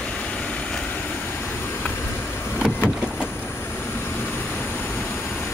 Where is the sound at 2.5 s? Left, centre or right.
Left.